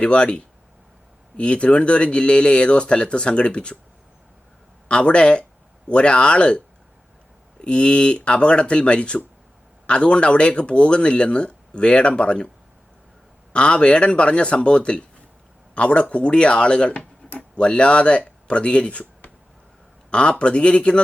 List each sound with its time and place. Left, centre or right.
0.0 s speech: left
4.9 s speech: left
7.6 s speech: left
13.5 s speech: left